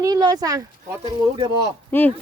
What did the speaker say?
นี่เลยสะ ขอแตงโมลูกเดียวพอ นี่